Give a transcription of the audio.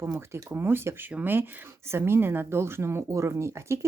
Допомогти комусь, якщо ми самі не на должному уровні, а тільки.